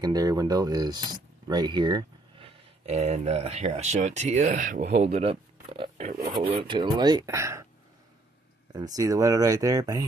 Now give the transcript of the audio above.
Secondary window is right here. And here, I'll show it to you. We'll hold it up. We'll hold it up to the light. And see the window right there? Bam.